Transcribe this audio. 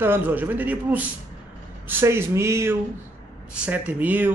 Anos hoje. Eu venderia por uns 6 mil, 7 mil.